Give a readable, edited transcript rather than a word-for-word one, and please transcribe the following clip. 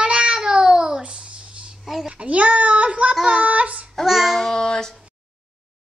Morados. Adiós, guapos. Adiós.